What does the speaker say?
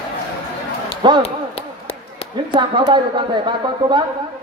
Vâng, những tràng pháo tay của toàn thể bà con cô bác.